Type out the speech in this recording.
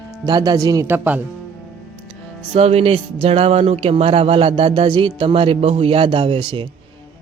દાદાજીની ટપાલ. સવિનય જણાવવાનું કે મારા વાલા દાદાજી, તમારી બહુ યાદ આવે છે.